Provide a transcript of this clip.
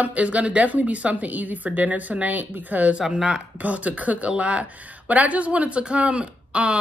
It's gonna definitely be something easy for dinner tonight because I'm not about to cook a lot. But I just wanted to come.